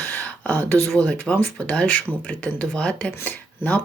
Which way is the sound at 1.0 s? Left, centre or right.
Left.